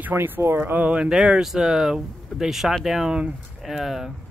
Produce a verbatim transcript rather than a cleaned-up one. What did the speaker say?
twenty-four. Oh, and there's uh, they shot down uh,